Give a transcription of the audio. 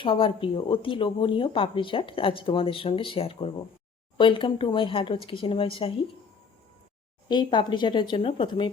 সবার প্রিয় অতি লোভনীয় পাপড়ি চাট আজ তোমাদের সঙ্গে শেয়ার করব। Welcome to my Harroz kitchen by Shahi. এই পাপড়ি চাটের জন্য প্রথমেই